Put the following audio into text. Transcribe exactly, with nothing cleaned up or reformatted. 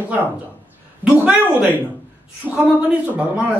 कहाँ हुन्छ? दुःखै हुँदैन। सुखमा पनि भगवान्लाई।